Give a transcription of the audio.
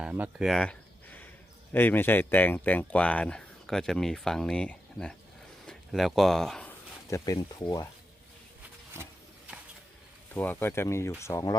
มะเขือ เอ้ยไม่ใช่แตงกวานะก็จะมีฝั่งนี้นะ แล้วก็ จะเป็นถั่ว ถั่วก็จะมีอยู่สอง